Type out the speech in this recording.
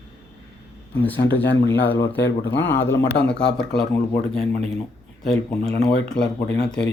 அந்த centre join பண்ணிடலாம். அதில் ஒரு தையல் போட்டுக்கலாம். அதில் மட்டும் அந்த காப்பர் கலர் நூல் போட்டு ஜாயின் பண்ணிக்கணும். தையல் போடணும். இல்லைன்னா ஒயிட் கலர் போட்டிங்கன்னா தெரியும்.